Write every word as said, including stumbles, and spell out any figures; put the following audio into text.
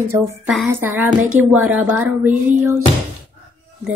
So fast that I'm making water bottle videos.